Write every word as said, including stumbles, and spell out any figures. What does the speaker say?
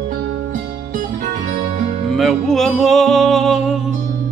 Meu amor.